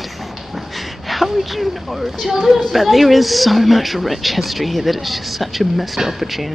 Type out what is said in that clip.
How would you know? But there is so much rich history here that it's just such a missed opportunity.